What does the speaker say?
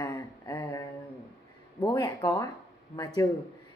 Bố mẹ có mà trừ.